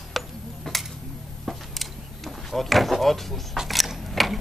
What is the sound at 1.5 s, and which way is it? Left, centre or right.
Door, centre.